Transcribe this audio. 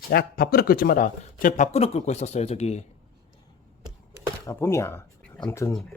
야, 밥그릇 끓지 마라. 쟤 밥그릇 끓고 있었어요, 저기. 아, 봄이야. 암튼.